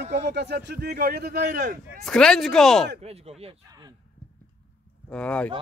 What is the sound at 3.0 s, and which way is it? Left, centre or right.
Speech, right.